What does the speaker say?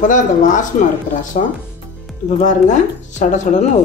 அப்போ தான் அந்த வாசமாக இருக்குது ரசம். இப்போ பாருங்கள், சட சடன்னு.